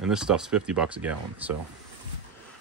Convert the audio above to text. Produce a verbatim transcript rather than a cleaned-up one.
And this stuff's fifty bucks a gallon, so.